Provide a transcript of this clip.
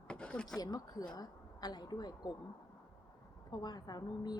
ต้องเขียนมะเขืออะไรด้วยกง เพราะว่าสาวนูมี